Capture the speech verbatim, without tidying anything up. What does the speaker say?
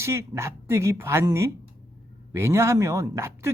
납득이 봤니? 왜냐하면 납득.